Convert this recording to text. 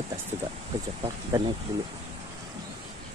Atas juga. Kejap ah, kita naik dulu.